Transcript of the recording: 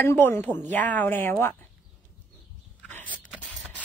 นบนผมยาวแล้วอะ